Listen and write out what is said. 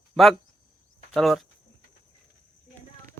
बघ, चल वर.